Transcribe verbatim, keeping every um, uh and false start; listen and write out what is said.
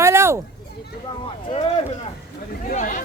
ไปแล้ว.